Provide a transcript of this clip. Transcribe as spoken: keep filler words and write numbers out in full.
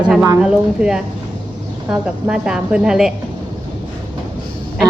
สมหวัง เอาลงเทื่อ เฮากับมาตามเพิ่นหั่นแหละ